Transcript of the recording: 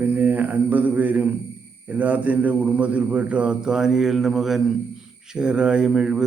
പിന്നെ 50 പേരും എല്ലാത്തിന്റെ കുടുംബത്തിൽപ്പെട്ട താനിയേലിന്റെ മകൻ ഷേറായും 70.